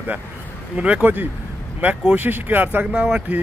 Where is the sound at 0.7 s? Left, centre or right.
Centre.